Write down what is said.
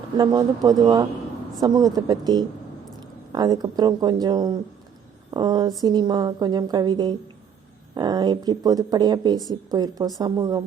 நம்ம வந்து பொதுவாக சமூகத்தை பற்றி, அதுக்கப்புறம் கொஞ்சம் சினிமா, கொஞ்சம் கவிதை, இப்படி பொதுப்படையாக பேசிட்டு போயிருப்போம். சமூகம்.